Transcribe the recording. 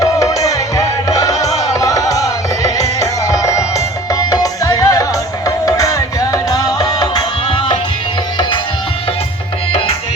(no speech)